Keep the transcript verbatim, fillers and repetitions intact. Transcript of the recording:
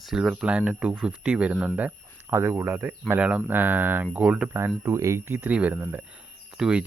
Silver പ്ലാനിന് to fifty വരുന്നുണ്ട്. അതുകൂടാതെ Malayalam gold plan two eighty three വരുന്നുണ്ട്. To eighty.